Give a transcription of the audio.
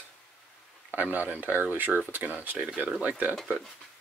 I'm not entirely sure if it's going to stay together like that, but